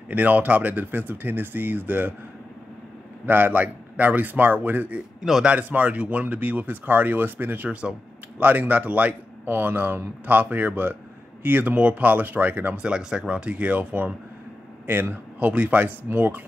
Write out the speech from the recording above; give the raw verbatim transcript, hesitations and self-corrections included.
And then on top of that, the defensive tendencies, the not like not really smart with it, you know, not as smart as you want him to be with his cardio expenditure. So a lot of things not to like on um, Tafa here, but he is the more polished striker. And I'm gonna say like a second round T K O for him. And hopefully he fights more.